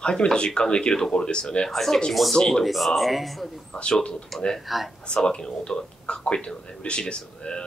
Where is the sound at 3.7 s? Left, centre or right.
Left.